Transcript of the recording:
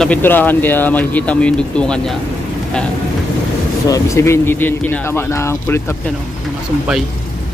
Napinturahan kaya makikita mo yung dugtungan niya. Ayan. So ibig sabihin dito yan kinatama ng pulitap yan, oh, mga sumpay.